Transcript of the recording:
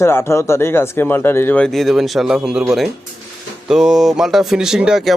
18 তারিখ আজকে মালটা ডেলিভারি দিয়ে দেবেন ইনশাল্লাহ সুন্দরবনে। তো মালটার ফিনিশিংটা কেমন?